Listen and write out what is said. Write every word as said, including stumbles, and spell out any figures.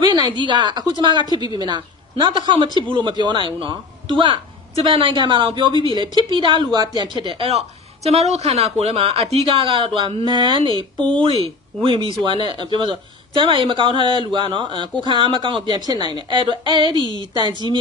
ဗစ်နိုင်တင်း ကအခုကျမကဖြစ်ပြီးပြီမလား။နောက်တစ်ခေါက်မဖြစ်ဘူးလို့မပြောနိုင်ဘူးနော်။ သူကဂျပန်နိုင်ငံမှာတော့ပြောပြီးပြီလေ၊ဖြစ်ပြီးသားလူကပြန်ဖြစ်တယ်။အဲ့တော့ကျမတို့ခန္ဓာကိုယ်ထဲမှာအဓိကကတော့သူကမန်းတွေပိုးတွေဝင်ပြီဆိုတာနဲ့ပြောမဆိုကျန်းမာရေးမကောင်းထားတဲ့လူကနော်ကိုခံအားမကောင်းကိုပြန်ဖြစ်နိုင်တယ်။အဲ့တော့အဲ့ဒီတန်ကြီး